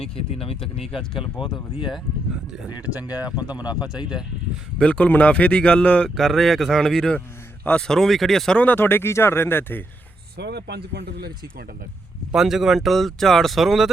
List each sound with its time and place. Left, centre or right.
0.6 s speech: centre
1.1 s speech: left
2.6 s speech: left
3.5 s a man's voice: centre
4.8 s speech: centre
6.1 s speech: centre
8.5 s speech: left
12.3 s speech: centre